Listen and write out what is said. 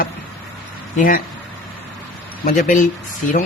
นี่ฮะ มันจะเป็นสีทอง